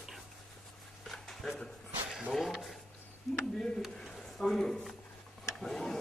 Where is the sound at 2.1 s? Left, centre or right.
Centre.